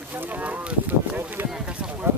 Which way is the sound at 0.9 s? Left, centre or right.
Right.